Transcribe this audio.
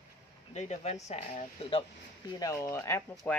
Đây là van xả tự động, khi nào áp nó quá.